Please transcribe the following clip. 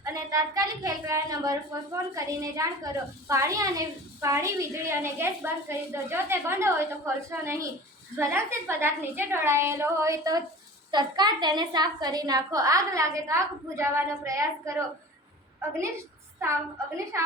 અને તાત્કાલિક helpline number પર ફોન કરીને જાણ કરો. પાણી, વીજળી અને ગેસ બંધ કરી દો. જો તે બંધ હોય તો ખોલશો નહીં. જ્વલનશીલ પદાર્થ નીચે ઢોળાયેલો હોય તો તત્કાળ તેને સાફ કરી નાખો. આગ લાગે તો આગ બુઝાવવાનો પ્રયાસ કરો. અગ્નિશામક.